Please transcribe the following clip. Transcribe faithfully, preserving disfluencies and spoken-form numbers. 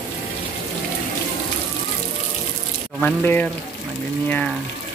Commander, naglinya.